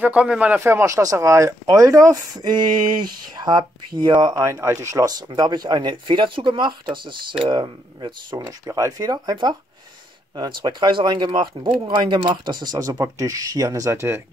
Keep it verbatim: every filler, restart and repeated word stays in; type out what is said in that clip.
Willkommen in meiner Firma Schlosserei Oldorf. Ich habe hier ein altes Schloss und da habe ich eine Feder zugemacht. Das ist ähm, jetzt so eine Spiralfeder einfach. Äh, zwei Kreise reingemacht, einen Bogen reingemacht. Das ist also praktisch hier an der Seite.